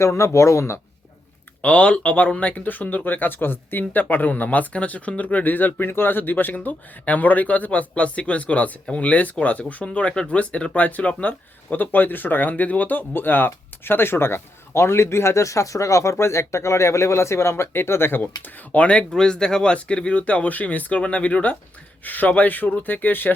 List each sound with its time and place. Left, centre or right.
0.0 s speech: left
1.6 s speech: left
18.2 s speech: left
19.1 s speech: centre
22.0 s speech: left